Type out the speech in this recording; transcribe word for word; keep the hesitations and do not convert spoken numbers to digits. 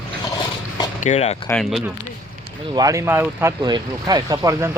કેળા ખાય ને બધું બધું વાડીમાં એવું થતું હોય એટલું ખાય. સફરજન.